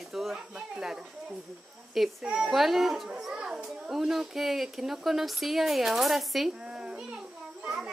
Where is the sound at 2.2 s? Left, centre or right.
Centre.